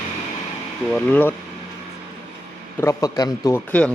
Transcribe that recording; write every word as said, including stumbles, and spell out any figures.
ตัวรถ รับประกันตัวเครื่อง